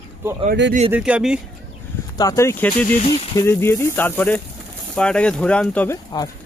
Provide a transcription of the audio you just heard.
তো অলরেডি এদেরকে আমি তাড়াতাড়ি খেতে দিয়ে দিই, তারপরে পায়রাটাকে ধরে আনতে হবে। আর